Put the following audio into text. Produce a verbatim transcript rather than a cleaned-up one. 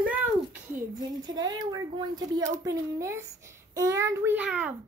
Hello kids, and today we're going to be opening this, and we have